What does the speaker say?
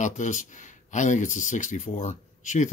About this, I think it's a 64. She